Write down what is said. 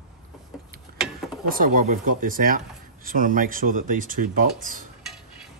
Also, while we've got this out, just want to make sure that these two bolts